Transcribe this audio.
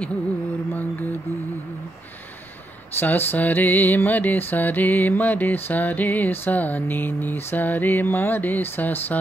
होर मंगदी। सा सा रे म रे सा रे म रे सा रे सा नी नी सा रे मा रे सा सा।